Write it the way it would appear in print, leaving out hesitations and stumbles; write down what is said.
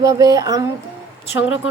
কীভাবে আম সংরক্ষণ।